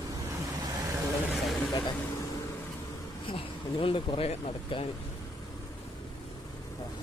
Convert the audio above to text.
കേട്ടോ. ഇനിയുണ്ട് കുറേ നടക്കാൻ.